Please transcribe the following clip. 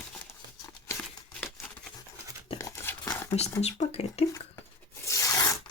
Так, ось наш пакетик.